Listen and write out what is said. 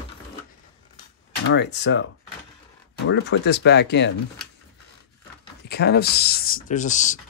All right, so in order to put this back in, you kind of, there's a